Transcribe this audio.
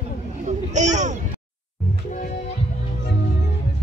Ei.